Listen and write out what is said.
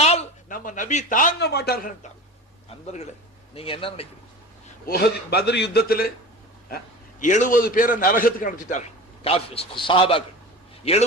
நம்ம நபி தாங்க மாட்டார்கள். அன்பர்களே, நீங்க என்ன நினைக்கிறீங்க? உஹது பத்ர் யுத்தத்திலே 70 பேரை நரகத்துக்கு அனுப்பிச்சிட்டார்கள் சஹாபாக்கள்.